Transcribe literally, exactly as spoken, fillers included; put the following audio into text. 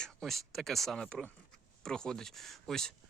Ось таке саме про- проходить. Ось.